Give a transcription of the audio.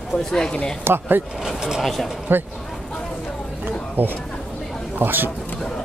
これ素焼きね。あ、はい。はい。お、足。